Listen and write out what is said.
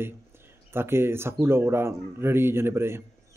تاکہ سکول گڑا ریڑھی جنے برے۔